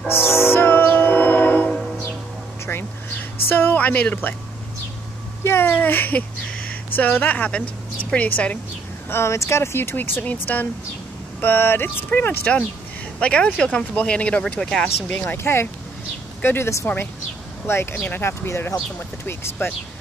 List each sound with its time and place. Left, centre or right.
0.1 s train: left
2.6 s a sound: left
5.4 s speech: left
9.1 s speech: left; by 14.9 s centre
15.0 s speech: left